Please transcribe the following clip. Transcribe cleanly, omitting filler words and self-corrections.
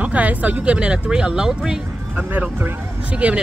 Okay, so you giving it a 3, a low 3? A middle 3. She giving it.